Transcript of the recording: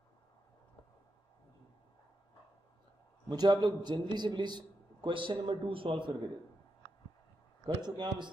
मुझे आप लोग जल्दी से please question number 2 solve करके दे। कर चुके हैं आप?